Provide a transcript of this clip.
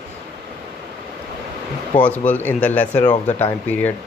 possible in the lesser of the time period.